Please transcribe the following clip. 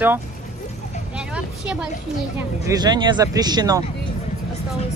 Все. Вообще больше нельзя. Движение запрещено.